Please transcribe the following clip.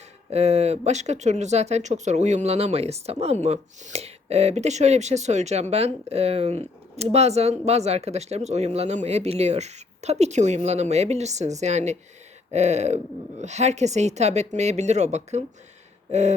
Başka türlü zaten çok zor uyumlanamayız, tamam mı? Bir de şöyle bir şey söyleyeceğim ben. Bazen bazı arkadaşlarımız uyumlanamayabiliyor. Tabii ki uyumlanamayabilirsiniz. Yani herkese hitap etmeyebilir o bakım.